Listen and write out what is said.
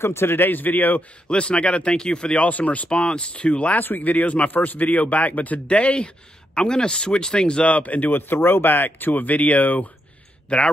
Welcome to today's video. Listen, I got to thank you for the awesome response to last week's videos, my first video back. But today, I'm going to switch things up and do a throwback to a video that I